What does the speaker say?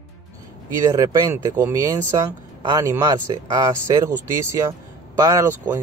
Y de repente comienzan a animarse a hacer justicia para los.